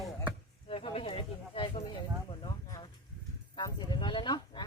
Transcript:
ใช่คนไปแห่กระถินใช่คนไปแห่กระถินหมดเนาะนะคะตามเสร็จเรียบร้อยแล้วเนาะนะ